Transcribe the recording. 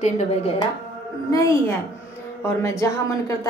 Stand वगैरह नहीं है और मैं जहाँ मन करता।